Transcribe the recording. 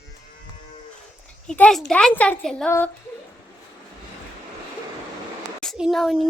Hitesh dance ಆಡ್ತಿಯಲ್ಲೋ. ಇನ್ನು.